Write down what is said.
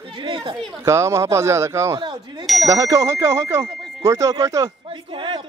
Calma, rapaziada, calma. Dá arrancão, arrancão, arrancão. Cortou, cortou. Bico reto.